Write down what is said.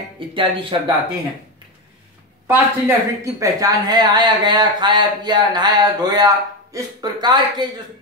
इत्यादि शब्द आते हैं। पास्ट इंडेफिनिट की पहचान है आया गया, खाया पिया, नहाया धोया, इस प्रकार के जो।